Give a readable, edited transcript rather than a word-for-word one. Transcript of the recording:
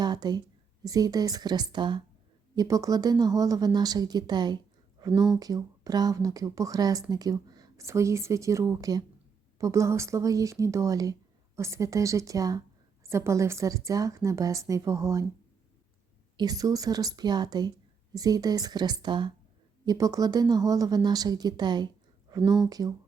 Зійди з хреста і поклади на голови наших дітей, внуків, правнуків, похресників свої святі руки, поблагослови їхні долі, освяти життя, запали в серцях небесний вогонь. Ісусе розп'ятий, зійди з хреста і поклади на голови наших дітей, внуків,